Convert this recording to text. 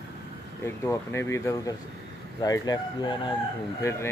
एक दो अपने भी इधर उधर राइट लेफ्ट जो है ना घूम फिर रहे।